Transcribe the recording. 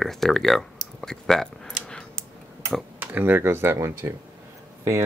There we go, like that. Oh, and there goes that one too.